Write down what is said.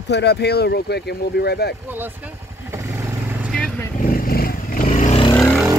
Put up Halo real quick and we'll be right back. Well, let's go. Excuse me.